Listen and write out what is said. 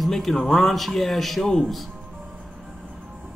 Making raunchy ass shows.